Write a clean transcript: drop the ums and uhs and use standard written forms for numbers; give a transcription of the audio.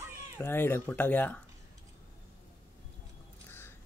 Right, पुट्टा गया।